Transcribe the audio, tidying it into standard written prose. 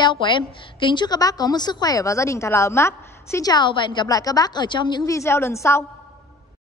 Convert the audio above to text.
Của em. Kính chúc các bác có một sức khỏe và gia đình thật là ấm áp. Xin chào và hẹn gặp lại các bác ở trong những video lần sau.